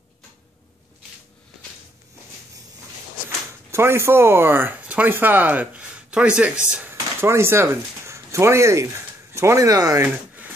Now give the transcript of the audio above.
24, 25, 26, 27, 28, 29,